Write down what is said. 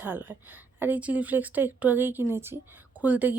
ঝাল হয়। আর এই চিলি ফ্লেক্সটা একটু আগেই কিনেছি, খুলতে গিয়ে।